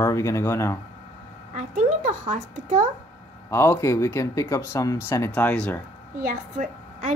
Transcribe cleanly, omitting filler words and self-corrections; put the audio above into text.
Where are we gonna go now? I think in the hospital. Oh, okay, we can pick up some sanitizer. Yeah, for.